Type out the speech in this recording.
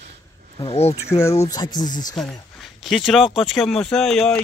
Mana 6 kurakda 38-chisini chiqaryapti. Kechroq qochgan bo'lsa yo.